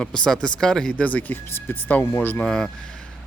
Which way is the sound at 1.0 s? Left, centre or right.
Left.